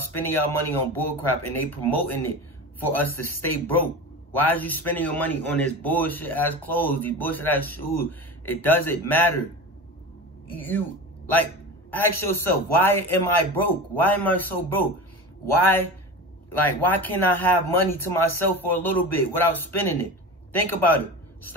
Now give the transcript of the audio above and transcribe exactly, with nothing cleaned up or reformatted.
Spending y'all money on bullcrap and they promoting it for us to stay broke. Why is you spending your money on this bullshit ass clothes, these bullshit ass shoes? It doesn't matter. You, like, ask yourself, why am I broke? Why am I so broke? Why, like, why can't I have money to myself for a little bit without spending it? Think about it.